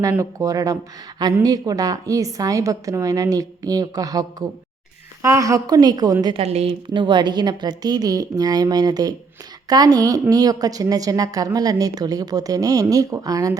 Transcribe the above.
నన్ను కోరడం అన్నీ కూడా ఈ సాయి భక్తునమైన నీ యొక్క హక్కు. ఆ హక్కు నీకు ఉంది తల్లి. నువ్వు అడిగిన ప్రతీదీ న్యాయమైనదే. కానీ నీ యొక్క చిన్న చిన్న కర్మలన్నీ తొలగిపోతేనే నీకు ఆనంద.